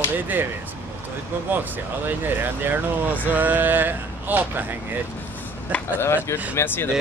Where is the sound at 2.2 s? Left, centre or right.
Right.